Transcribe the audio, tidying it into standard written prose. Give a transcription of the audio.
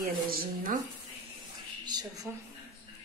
العجينة، شوفوا.